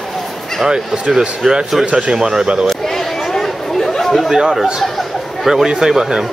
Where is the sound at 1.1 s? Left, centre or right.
Centre.